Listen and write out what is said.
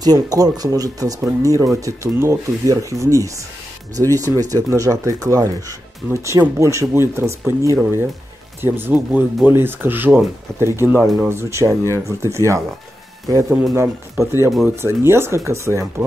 Тем Korg сможет транспонировать эту ноту вверх и вниз, в зависимости от нажатой клавиши. Но чем больше будет транспонирование, тем звук будет более искажен от оригинального звучания фортепиано. Поэтому нам потребуется несколько сэмплов.